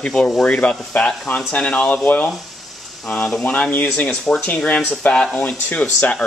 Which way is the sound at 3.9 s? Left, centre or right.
Left.